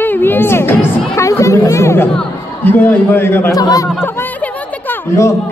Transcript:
위에 갈색 위에. 뭐냐? 이거야, 이거야, 이거야, 말만. 저거야, 세 번째 거. 이거.